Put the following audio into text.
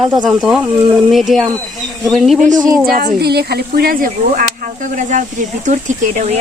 তো মিডিয়াম নিবু নিবু। জাল দিলে খালি পুড়া যাবো, আর হালকা করে জাল দিলে ভিতর থেকে এটা হয়ে।